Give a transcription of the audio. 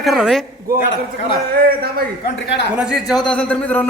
करणार रे? कोणाची इच्छा होत असेल तर मित्रांनो.